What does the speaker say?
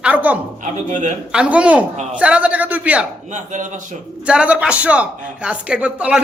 আর কম। আপনি করে দেন। আমি কমু? হ্যাঁ। 4000 টাকা দুই পেয়ার। না, 4500। 4500। আজকে একবার তলা।